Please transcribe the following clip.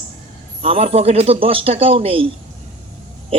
আমার পকেটে তো 10 টাকাও নেই।